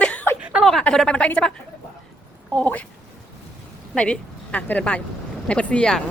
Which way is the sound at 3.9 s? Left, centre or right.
Centre.